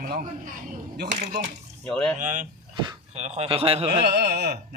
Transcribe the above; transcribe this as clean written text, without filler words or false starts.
ลอง ยกขึ้นตรง ยกเลย ค่อยๆค่อย ๆเออเออเออ